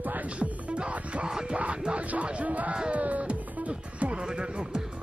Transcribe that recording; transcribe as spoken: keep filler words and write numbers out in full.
Face. God, God, God, no charge you. Come on again.